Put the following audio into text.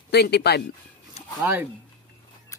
25. 5.